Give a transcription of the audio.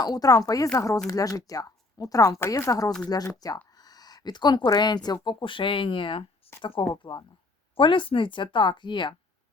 У Трампа є загрози для життя. У Трампа є загрози для життя. Від конкурентів, покушення, такого плану. Колісниця, так, є.